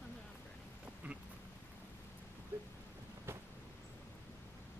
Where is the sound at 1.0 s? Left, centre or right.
Right.